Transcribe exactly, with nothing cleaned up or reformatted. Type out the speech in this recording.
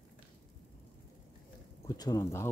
구천 원도 하고.